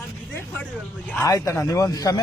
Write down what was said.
ಆಯ್ತಣ್ಣ, ನೀವೊಂದು ಕ್ಷಮೆ.